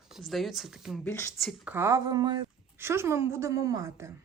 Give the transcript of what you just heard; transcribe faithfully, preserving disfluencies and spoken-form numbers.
Здаються такими більш цікавими. Що ж ми будемо мати?